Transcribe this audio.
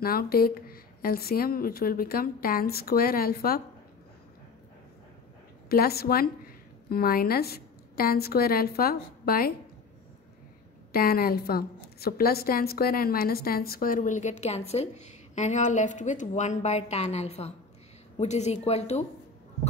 Now take LCM, which will become tan square alpha plus 1 minus tan square alpha by tan alpha. So plus tan square and minus tan square will get cancelled, and you are left with 1 by tan alpha, which is equal to